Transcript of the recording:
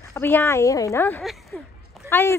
अब यहाँ आएँ होइन, अहिले।